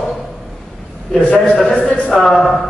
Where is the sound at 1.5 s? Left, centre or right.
Centre.